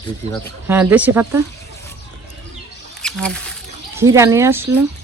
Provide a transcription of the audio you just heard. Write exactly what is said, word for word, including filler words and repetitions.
হ্যাঁ, দেশি পাতা। আর ক্ষীরা নিয়ে আসলো।